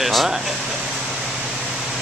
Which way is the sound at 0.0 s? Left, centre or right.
Centre.